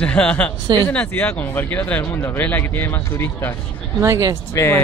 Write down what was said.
Sí. Es una ciudad como cualquier otra del mundo, pero es la que tiene más turistas. No hay que esto.